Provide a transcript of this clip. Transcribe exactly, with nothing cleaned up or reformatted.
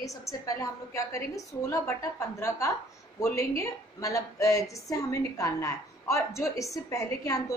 सबसे पहले हम लोग क्या करेंगे, सोलह बटा पंद्रह का बोलेंगे, मतलब जिससे हमें निकालना है। और जो इससे पहले के आंदोलन।